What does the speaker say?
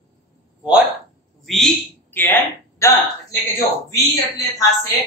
What we can done એટલે કે જો વી એટલે થશે.